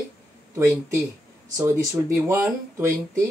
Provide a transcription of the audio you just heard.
20. So this will be 1, 20.